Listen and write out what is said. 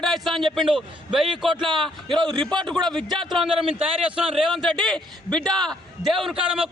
కేటాయిస్తా అని చెప్పిండు. 1000 కోట్ల ఈరోజు రిపోర్ట్ కూడా విద్యార్థులందరూ మేము తయారు చేస్తున్నాం. రేవంత్ రెడ్డి బిడ్డ దేవుని కాడ.